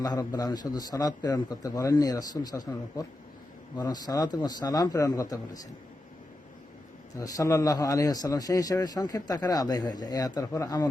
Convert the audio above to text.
আল্লাহ রাব্বুল আলামিন শুধু সালাত প্রেরণ করতে বলেননি রাসূল সাল্লাল্লাহু উপর, বরং সালাত এবং সালাম প্রেরণ করতে বলেছেন। তো সাল্লাল্লাহু আলাইহি ওয়াসাল্লাম সেই হিসেবে সংক্ষিপ্ত আকারে আদায় হয়ে যায়, এ তারপর আমল।